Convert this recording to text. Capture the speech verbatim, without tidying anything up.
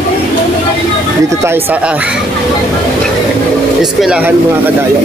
Dito tayo sa ah, eskwelahan mga kadayo.